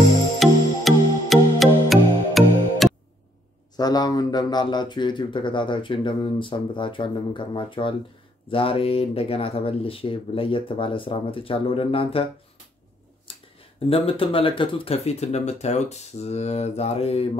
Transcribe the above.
ሰላም እንደምን አላችሁ የዩቲዩብ ተከታታዮች፣ እንደምን ሰንብታችኋል? እንደምን ከርማችኋል? ዛሬ እንደገና ተመልሼ ለየት ባለ ስራ መጥቻለሁ ወደ እናንተ። እንደምትመለከቱት ከፊት እንደምታዩት ዛሬ።